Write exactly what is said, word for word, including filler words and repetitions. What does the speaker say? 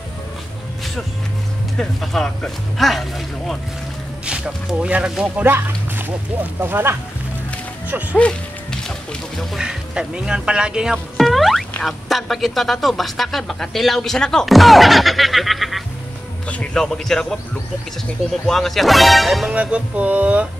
Sus. Ha. Kapuya ra ko da. Buo ang tawhana. Sus. Kapoy ko ginaw ko. Timingan palagi nga. Abtan pag ito tato, basta kay makatilaw gisan ako. Patilaw magisira ko ba? Lupok kisas kung kumong buanga siya. Ay mga gwapo.